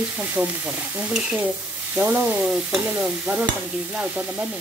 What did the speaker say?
Spoon சோம்பு போடுறேன். உங்களுக்கு எவ்வளோ பொரியல் வறுவல் பண்ணிக்கிறீங்களோ அதுக்கு தகுந்த மாதிரி நீங்கள்.